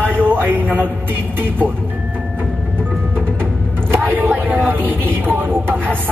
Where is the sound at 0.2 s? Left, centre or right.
Right.